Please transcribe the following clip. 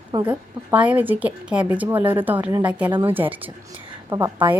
നമുക്ക് പപ്പായ വെച്ച് ക്യാബേജ് പോലെ ഒരു തോരൻ ഉണ്ടാക്കിയാലോ എന്ന് വിചാരിച്ചു. അപ്പോൾ പപ്പായ